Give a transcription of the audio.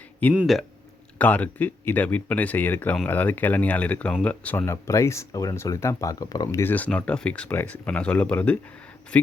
இந்த காருக்கு இதை விற்பனை செய்ய இருக்கிறவங்க, அதாவது கேளனியால் இருக்கிறவங்க சொன்ன ப்ரைஸ் அப்படின்னு சொல்லி தான் பார்க்க போகிறோம். This is not a fix price. இப்போ நான் சொல்ல போகிறது.